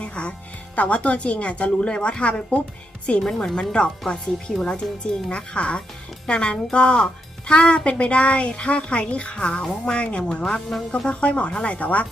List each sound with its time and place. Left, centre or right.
0.0 s music: left
0.8 s speech: left
3.2 s speech: centre; by 12.0 s left